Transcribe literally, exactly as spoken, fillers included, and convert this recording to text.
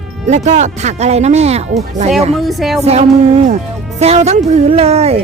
แล้วก็ถักอะไรนะแม่โอ้หลาย เซลมือเซล แซวมือ แซวทั้งผืนเลย